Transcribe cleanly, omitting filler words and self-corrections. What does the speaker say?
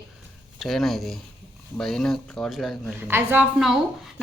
ట్రైనా ఇది? పైన కవర్ చేయడానికి ఉన్నట్టుంది. As of now.